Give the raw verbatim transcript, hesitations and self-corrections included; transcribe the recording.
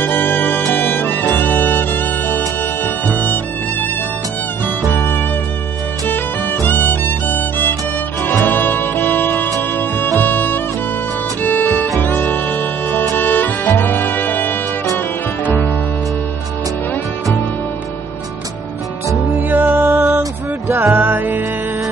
Too young for dying.